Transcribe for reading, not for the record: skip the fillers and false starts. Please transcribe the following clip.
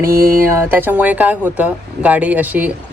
आणि त्याच्यामुळे काय होतं, गाडी अशी.